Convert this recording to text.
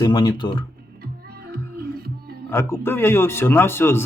Цей монітор. А купив я його всього-навсього.